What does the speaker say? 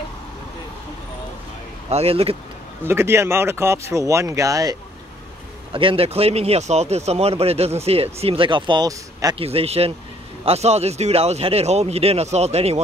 Okay, look at the amount of cops for one guy. Again, they're claiming he assaulted someone, but it doesn't see it. Seems like a false accusation. I saw this dude, I was headed home, he didn't assault anyone.